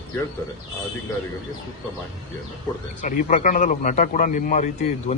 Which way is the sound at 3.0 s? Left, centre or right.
Left.